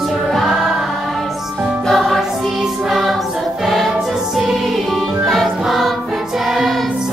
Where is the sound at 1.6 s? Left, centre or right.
Centre.